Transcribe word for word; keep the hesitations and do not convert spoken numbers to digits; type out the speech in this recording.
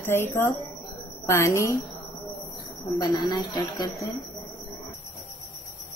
चौथाई कप पानी। हम बनाना स्टार्ट करते हैं।